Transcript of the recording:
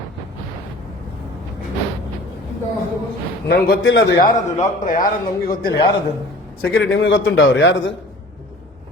ನಂಗೆ ಗೊತ್ತಿಲ್ಲ ಅದು ಯಾರದು ಡಾಕ್ಟರ್ ಯಾರದು ನಮಗೆ ಗೊತ್ತಿಲ್ಲ. ಯಾರದು ಸೆಕ್ಯೂರಿಟಿ ನಿಮಗೆ ಗೊತ್ತುಂಟ ಅವ್ರು ಯಾರದು?